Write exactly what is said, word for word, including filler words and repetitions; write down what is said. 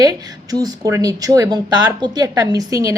Choose করে নিচ্ছ এবং তার প্রতি একটা মিসিং।